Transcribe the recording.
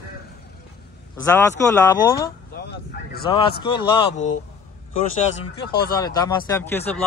Заводской Labomi? Заводской Labo. Ko'rishingiz mumkin. Hozir Damasni ham kesib.